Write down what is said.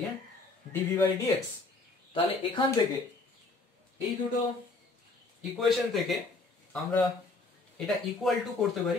Dv by dx. তাহলে এখান থেকে, এই দুটো ইকুয়েশন থেকে আমরা এটা ইকুয়াল টু করতে পারি।